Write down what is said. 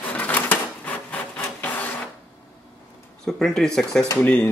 So printer is successfully